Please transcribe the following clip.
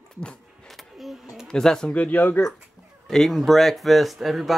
Is that some good yogurt? Eating breakfast. Everybody.